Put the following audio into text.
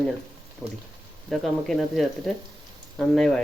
മഞ്ഞൾപ്പൊടി, ഇതൊക്കെ നമുക്കിതിനകത്ത് ചേർത്തിട്ട് നന്നായി.